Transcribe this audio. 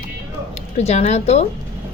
একটু জানাও তো।